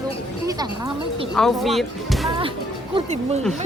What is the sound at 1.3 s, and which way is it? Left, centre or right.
Speech, centre.